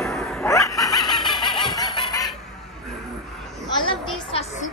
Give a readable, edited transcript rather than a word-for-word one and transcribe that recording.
All of these are super.